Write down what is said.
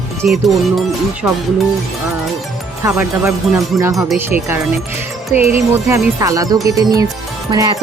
যেহেতু অন্য সবগুলো খাবার দাবার ভুনা ভুনা হবে সেই কারণে। তো এরই মধ্যে আমি সালাদও কেটে নিয়েছি। মানে এত।